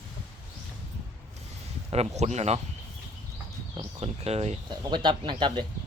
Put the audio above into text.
เริ่มคุ้นแล้วเนาะ เริ่มคุ้นเคย ผมก็จับนั่งจับเลย